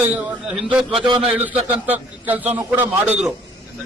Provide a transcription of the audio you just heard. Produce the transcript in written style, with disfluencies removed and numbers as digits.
ಹಿಂದೂ ಧ್ವಜವನ್ನ ಇಳಿಸ್ತಕ್ಕಂಥ ಕೆಲಸವನ್ನು ಕೂಡ ಮಾಡಿದ್ರು.